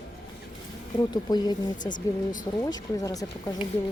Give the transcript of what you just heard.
Круто поєднується з білою сорочкою. Зараз я покажу білу.